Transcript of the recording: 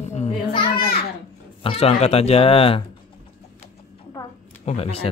Langsung angkat aja. Oh, nggak bisa.